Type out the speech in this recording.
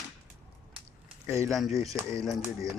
Eğlence ise eğlence diyelim.